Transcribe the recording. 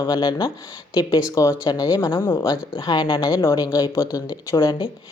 వలన తిప్పేసుకోవచ్చు అనేది మనం హ్యాండ్ అనేది లోడింగ్ అయిపోతుంది. చూడండి.